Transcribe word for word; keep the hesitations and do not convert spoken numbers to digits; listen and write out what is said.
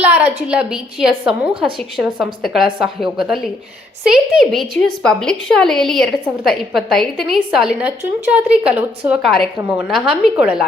ಕೋಲಾರ ಜಿಲ್ಲಾ ಬಿಜಿಎಸ್ ಸಮೂಹ ಶಿಕ್ಷಣ ಸಂಸ್ಥೆಗಳ ಸಹಯೋಗದಲ್ಲಿ ಸೇತಿ ಬಿಜಿಎಸ್ ಪಬ್ಲಿಕ್ ಶಾಲೆಯಲ್ಲಿ ಎರಡ್ ಸಾವಿರದ ಇಪ್ಪತ್ತೈದನೇ ಸಾಲಿನ ಚುಂಚಾದ್ರಿ ಕಲೋತ್ಸವ ಕಾರ್ಯಕ್ರಮವನ್ನು ಹಮ್ಮಿಕೊಳ್ಳಲಾಗಿದೆ.